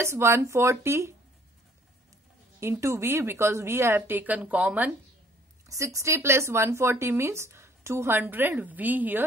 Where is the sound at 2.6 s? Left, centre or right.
Right.